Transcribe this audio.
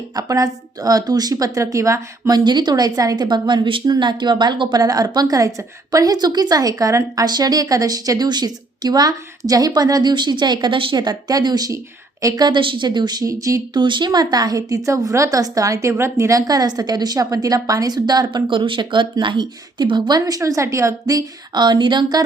आपण आज तुळशीपत्र किंवा मंजिरी तोडायचं आणि ते भगवान विष्णूंना किंवा बालगोपालाला अर्पण करायचं, पण हे चुकीचं आहे. कारण आषाढी एकादशीच्या दिवशीच किंवा ज्याही 15 दिवशीच्या एकादशी येतात त्या दिवशी, एकादशीच्या दिवशी जी तुळशी माता आहे तिचं व्रत असतं आणि ते व्रत निरंकार असतं. त्या दिवशी आपण तिला पाणीसुद्धा अर्पण करू शकत नाही. ती भगवान विष्णूंसाठी अगदी निरंकार.